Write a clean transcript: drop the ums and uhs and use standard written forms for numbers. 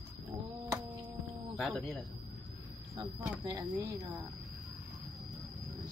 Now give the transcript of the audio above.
ໂອ້ ປາຕົວນີ້ແຫຼະ. ສະເພາະແຕ່ອັນນີ້ກໍ